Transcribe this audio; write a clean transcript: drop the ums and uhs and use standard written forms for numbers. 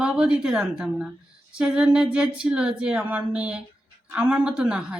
জবাবও দিতে জানতাম না। সেজন্য জেদ ছিল যে আমার মেয়ে আমার মতো না হয়।